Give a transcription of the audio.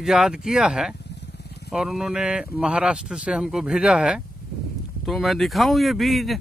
ईजाद किया है और उन्होंने महाराष्ट्र से हमको भेजा है। तो मैं दिखाऊं ये बीज।